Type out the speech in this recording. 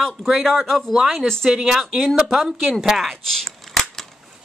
Great art of Linus sitting out in the pumpkin patch.